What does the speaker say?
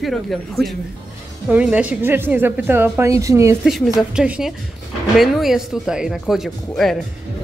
Pierogi, dobra, chodzimy. Paulina się grzecznie zapytała pani, czy nie jesteśmy za wcześnie. Menu jest tutaj na kodzie QR.